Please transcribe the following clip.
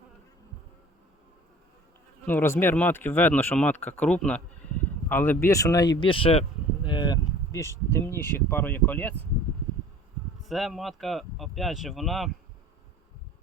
Ну, розмір матки видно, що матка крупна, але більш у неї більш темніших пару є колець. Це матка, опять же, вона.